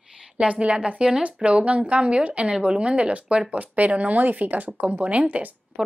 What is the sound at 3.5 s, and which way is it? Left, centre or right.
Speech, right.